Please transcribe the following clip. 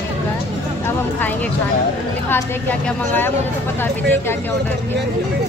अब हम खाएंगे खाना, दिखाते हैं क्या क्या मंगाया, मुझे तो पता भी नहीं क्या क्या ऑर्डर किया।